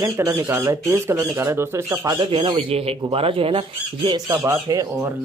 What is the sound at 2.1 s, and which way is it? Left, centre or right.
Speech, right.